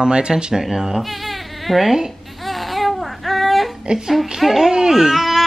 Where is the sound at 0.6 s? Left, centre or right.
Centre.